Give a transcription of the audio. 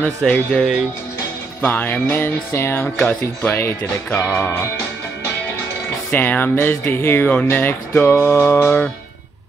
Save day. Fireman Sam, 'cause he's brave to the call. Sam is the hero next door.